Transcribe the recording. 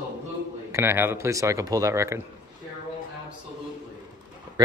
Absolutely. Can I have it, please, so I can pull that record? Cheryl, absolutely.